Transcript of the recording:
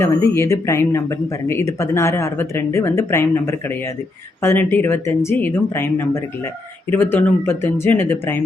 வந்து எது ப்ரைம் நம்பர்னு பாருங்கள். இது 16 62 வந்து ப்ரைம் நம்பர் கிடையாது. 18 25 இதுவும் ப்ரைம் நம்பர் இல்லை. 21 35 இது ப்ரைம்.